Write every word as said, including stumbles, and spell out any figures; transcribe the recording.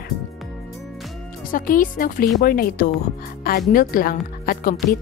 Sa case ng flavor na ito, add milk lang at complete.